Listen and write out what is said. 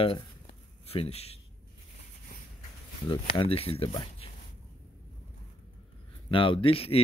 Finished. Look, and this is the back. Now this